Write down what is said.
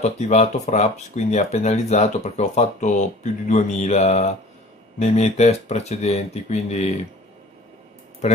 Attivato Fraps, quindi ha penalizzato perché ho fatto più di 2000 nei miei test precedenti, quindi per